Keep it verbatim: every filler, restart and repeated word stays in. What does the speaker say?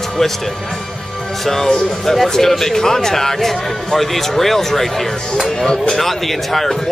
Twist it. So that what's going to make contact are these rails right here, not the entire.